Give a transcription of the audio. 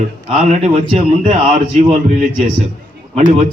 Already వచ్చే ముందే 6 జీవోలు రిలీజ్ చేశారు. మళ్ళీ వచ్చే